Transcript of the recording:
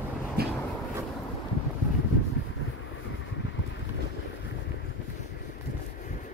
(no speech)